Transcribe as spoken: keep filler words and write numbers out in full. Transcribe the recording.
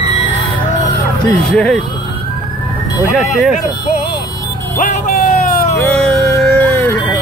Que jeito! Hoje é terça. Vamos!